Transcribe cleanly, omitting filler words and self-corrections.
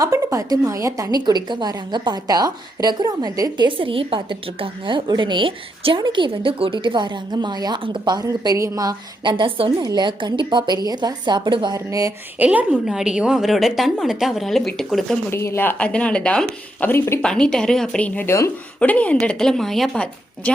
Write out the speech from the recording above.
அப்படின்னு பார்த்து மாயா தண்ணி குடிக்க வராங்க. பார்த்தா ரகுராம் வந்து கேசரியே பார்த்துட்டு இருக்காங்க. உடனே ஜானகியை வந்து கூட்டிட்டு வராங்க மாயா. அங்கே பாருங்க பெரியம்மா, நான் தான் சொன்னேன்ல கண்டிப்பாக பெரியவா சாப்பிடுவாருன்னு. எல்லார் முன்னாடியும் அவரோட தன்மானத்தை அவரால் விட்டு கொடுக்க முடியல, அதனால தான் அவர் இப்படி பண்ணிட்டாரு அப்படின்னதும் உடனே அந்த இடத்துல மாயா.